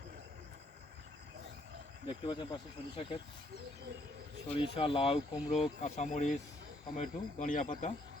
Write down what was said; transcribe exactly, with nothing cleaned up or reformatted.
দেখতে পাচ্ছেন পাশে সরিষা ক্ষেত, সরিষা, লাউ, কুমড়ো, কাঁচামরিচ, টমেটো, ধনিয়া পাতা।